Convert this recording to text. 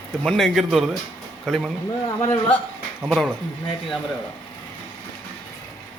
இது மண் எங்கேருந்து வருது? களிமண்? அமரவிழா. அமராவளை. நேற்று அமரவிழா.